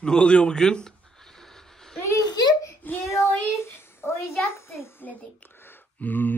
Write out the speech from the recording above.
Ne oluyor bugün? Bugün yeni oyuncak yükledik.